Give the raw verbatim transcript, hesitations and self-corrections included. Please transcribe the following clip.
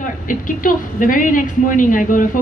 It kicked off. The very next morning, I got a phone.